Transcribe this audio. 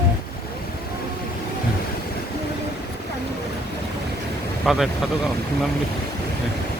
바다의 파도가 엄청납니다. 네.